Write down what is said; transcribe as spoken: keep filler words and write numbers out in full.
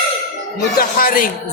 মুতাহারিক।